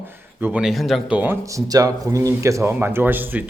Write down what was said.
요번에 현장 또 진짜 고객님께서 만족하실 수 있도록.